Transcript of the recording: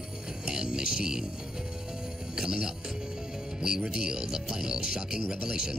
And machine. Coming up, we reveal the final shocking revelation.